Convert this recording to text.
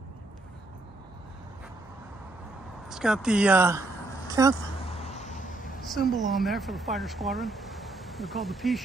It's got the 10th symbol on there for the fighter squadron. They're called the P.